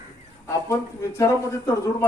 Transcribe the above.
आपण विचारामध्ये तडजोड.